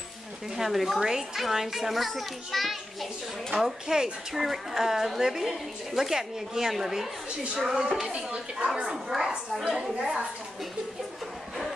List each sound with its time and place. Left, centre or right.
0.6 s a child's voice: centre
3.8 s a woman's voice: centre
8.8 s a woman's voice: centre
9.8 s a woman's voice: centre